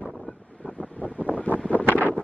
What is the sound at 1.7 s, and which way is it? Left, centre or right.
Wind noise, left.